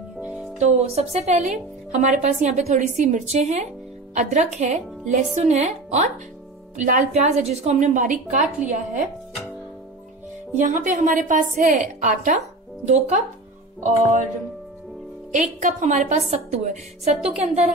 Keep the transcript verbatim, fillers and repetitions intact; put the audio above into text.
तो सबसे पहले हमारे पास यहाँ पे थोड़ी सी मिर्चें हैं, अदरक है, लहसुन है और लाल प्याज है जिसको हमने बारीक काट लिया है। यहाँ पे हमारे पास है आटा दो कप और एक कप हमारे पास सत्तू है। सत्तू के अंदर।